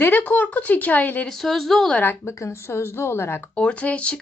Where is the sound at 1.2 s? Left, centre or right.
Centre.